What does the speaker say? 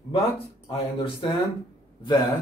But I understand that.